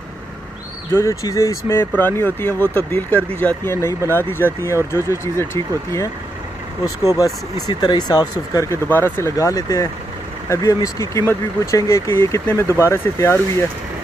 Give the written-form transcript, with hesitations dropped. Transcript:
जो जो चीज़ें इसमें पुरानी होती हैं वो तब्दील कर दी जाती हैं, नई बना दी जाती हैं, और जो जो चीज़ें ठीक होती हैं उसको बस इसी तरह ही साफ़ सुफ करके दोबारा से लगा लेते हैं। अभी हम इसकी कीमत भी पूछेंगे कि ये कितने में दोबारा से तैयार हुई है।